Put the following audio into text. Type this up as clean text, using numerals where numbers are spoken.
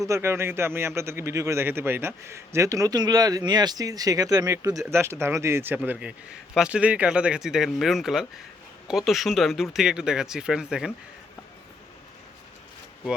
ব্যস্ততার কারণে কিন্তু আমি আপনাদেরকে ভিডিও করে দেখাতে পারি না। যেহেতু নতুনগুলো নিয়ে আসছি, সেক্ষেত্রে আমি একটু জাস্ট ধারণা দিয়ে দিচ্ছি আপনাদেরকে। ফার্স্টে দিয়ে কালারটা দেখাচ্ছি, দেখেন মেরুন কালার কত সুন্দর। আমি দূর থেকে একটু দেখাচ্ছি ফ্রেন্ডস, দেখেন।